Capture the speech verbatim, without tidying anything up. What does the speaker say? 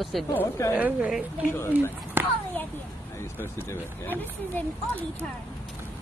Oh, okay. Okay. Sure, thanks. Ollie at the end. How are you supposed to do it? Yeah. And this is an ollie turn.